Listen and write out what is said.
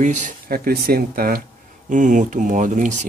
Acrescentar um outro módulo em cima.